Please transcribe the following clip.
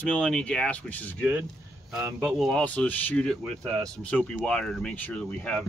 Smell any gas, which is good, but we'll also shoot it with some soapy water to make sure that we have